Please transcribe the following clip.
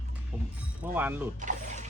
ผมเมื่อวานหลุด